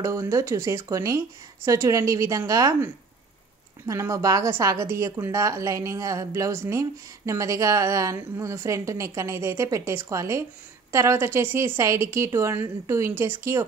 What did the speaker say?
ఉందో చూసేసుకొని, సో చూడండి, ఈ విధంగా మనము బాగా సాగదీయకుండా లైనింగ్ బ్లౌజ్ని నెమ్మదిగా ఫ్రంట్ నెక్ అనేది అయితే పెట్టేసుకోవాలి. తర్వాత వచ్చేసి సైడ్కి 2 ఇంచెస్కి.